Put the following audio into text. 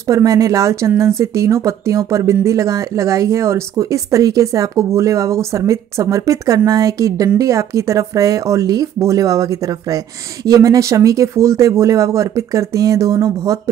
पर मैंने लाल चंदन से तीनों पत्तियों पर बिंदी लगाई है और इसको इस तरीके से आपको भोले बाबा को समर्पित करना है कि डंडी आपकी तरफ रहे और लीफ भोले बाबा की तरफ रहे। ये मैंने शमी के फूल थे भोले बाबा को अर्पित करती हैं, दोनों बहुत।